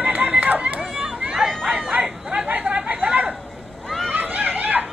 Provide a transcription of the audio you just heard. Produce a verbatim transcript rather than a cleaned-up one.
ไปไปไปไปไปไปไป